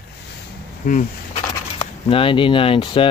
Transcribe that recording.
99 cents.